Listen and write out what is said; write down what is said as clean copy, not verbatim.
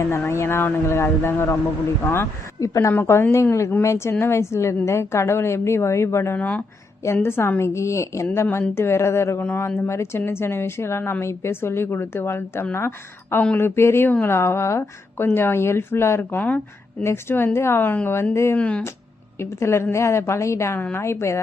இருந்தாலும், ஏன்னா அவனுங்களுக்கு அதுதாங்க ரொம்ப பிடிக்கும். இப்போ நம்ம குழந்தைங்களுக்குமே சின்ன வயசுலேருந்தே கடவுளை எப்படி வழிபடணும், எந்த சாமிக்கு எந்த மந்த்து விரதம் இருக்கணும், அந்த மாதிரி சின்ன சின்ன விஷயம்லாம் நம்ம இப்போயே சொல்லி கொடுத்து வளர்த்தோம்னா அவங்களுக்கு பெரியவங்களாக கொஞ்சம் ஹெல்ப்ஃபுல்லாக இருக்கும். நெக்ஸ்ட்டு வந்து அவங்க வந்து இப்போத்துலேருந்தே அதை பழகிட்டாங்கன்னா இப்போ.